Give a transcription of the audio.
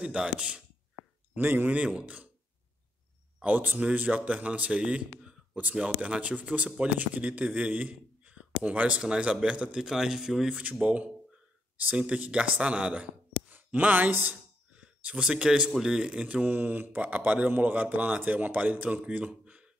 Nenhum e nem outro. Há outros meios de alternância aí, outros meios alternativos que você pode adquirir TV aí com vários canais abertos, até canais de filme e futebol, sem ter que gastar nada. Mas, se você quer escolher entre um aparelho homologado pela Anatel, um aparelho tranquilo,